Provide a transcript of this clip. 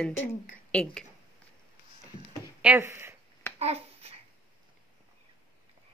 Egg. Egg. F. F.